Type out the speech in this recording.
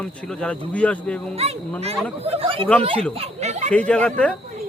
ছিল, যারা জুড়ি আসবে এবং অন্যান্য অনেক প্রোগ্রাম ছিল, সেই জায়গাতে।